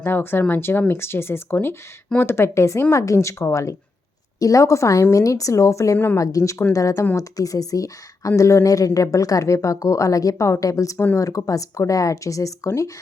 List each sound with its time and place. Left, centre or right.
0.0 s a woman's voice: left
4.4 s a woman's voice: left
10.9 s speech: left
11.2 s a woman's voice: left